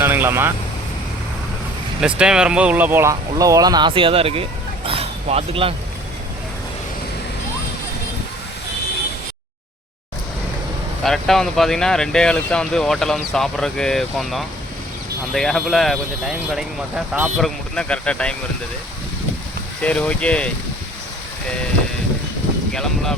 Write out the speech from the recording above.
நானுங்களாமா. Next time வரும்போது உள்ளே போகலாம். உள்ளே போகலான்னு ஆசையாக தான் இருக்குது, பார்த்துக்கலாம். கரெக்டாக வந்து பார்த்தீங்கன்னா 2:15 தான் வந்து ஹோட்டலில் வந்து சாப்பிட்றதுக்கு உட்காந்தோம். அந்த கேப்பில் கொஞ்சம் டைம் கிடைக்கும் பார்த்தா சாப்பிட்றதுக்கு மட்டும்தான் கரெக்டாக டைம் இருந்தது. சரி ஓகே கிளம்பலாம்.